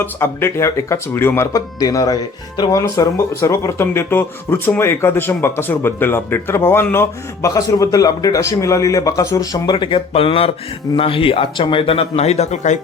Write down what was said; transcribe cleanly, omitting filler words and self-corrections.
Update ह्या एकाच video मार्फत देणार आहे. तर भावांनो, सर्वप्रथम देतो ऋतुसम एकादशम बकासूर बद्दल अपडेट. तर भावांनो, बकासूर बद्दल अपडेट अशी मिळालेली आहे, बकासूर 100 टक्क्यात पळणार नाही, आजच्या मैदानात नाही दाखल. काही.